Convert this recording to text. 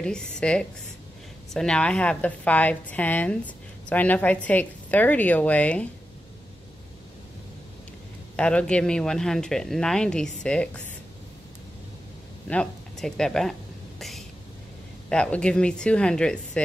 36. So now I have the 5 tens. So I know if I take 30 away, that'll give me 196. Nope, take that back. That will give me 206.